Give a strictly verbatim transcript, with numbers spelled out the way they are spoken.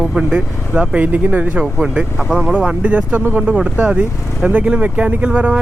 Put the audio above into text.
ഷോപ്പുണ്ട്, ഇതാ പെയിൻറ്റിങ്ങിന്റെ ഒരു ഷോപ്പുണ്ട്. അപ്പോൾ നമ്മൾ വണ്ടി ജസ്റ്റ് ഒന്ന് കൊണ്ട് കൊടുത്താൽ മതി. എന്തെങ്കിലും മെക്കാനിക്കൽ പരമായ.